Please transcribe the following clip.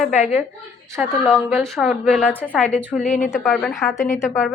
ব্যাগের সাথে long bell, short bell আছে, সাইডে ঝুলিয়ে নিতে পারবেন, হাতে নিতে পারবেন।